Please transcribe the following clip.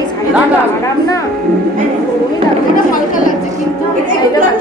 না। আরাম না, হালকা লাগছে কিন্তু। এটা।